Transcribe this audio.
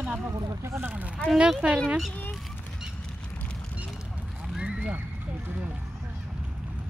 இங்க பாருங்க.